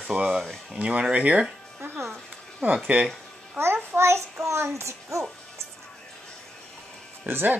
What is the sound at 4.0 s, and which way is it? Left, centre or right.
Child singing, right.